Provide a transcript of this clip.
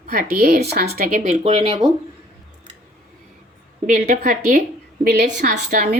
ফাটিয়ে এর শাঁসটাকে বের করে নেব। বেলটা ফাটিয়ে বেলের শাঁসটা আমি